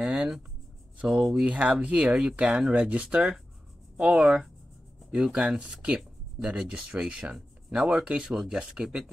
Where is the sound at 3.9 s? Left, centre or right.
Centre.